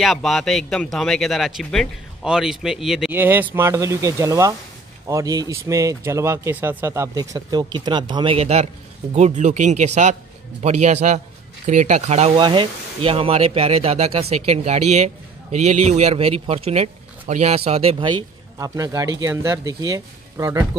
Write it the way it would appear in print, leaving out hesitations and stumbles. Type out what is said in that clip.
क्या बात है, एकदम धमाकेदार अचीवमेंट। और इसमें ये है स्मार्ट वैल्यू के जलवा, और ये इसमें जलवा के साथ साथ आप देख सकते हो कितना धमाकेदार गुड लुकिंग के साथ बढ़िया सा क्रेटा खड़ा हुआ है। यह हमारे प्यारे दादा का सेकंड गाड़ी है। Really we are very fortunate. और यहाँ सहदेव भाई अपना गाड़ी के अंदर देखिए प्रोडक्ट को।